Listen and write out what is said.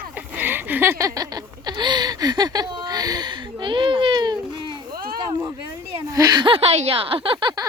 Yog.